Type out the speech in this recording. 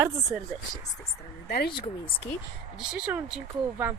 Bardzo serdecznie z tej strony Dariusz Gumiński. W dzisiejszym odcinku Wam